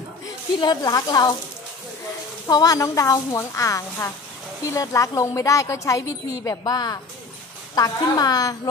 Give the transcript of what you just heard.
พี่เลิศรักเรา เพราะว่าน้องดาวหวงอ่างค่ะ พี่เลิศรักลงไม่ได้ก็ใช้วิธีแบบว่า ตักขึ้นมา